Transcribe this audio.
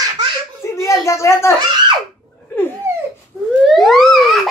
Sinian gak kelihatan.